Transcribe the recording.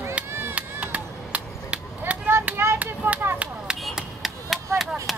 एकदम VIP कोठा छ सबैभन्दा।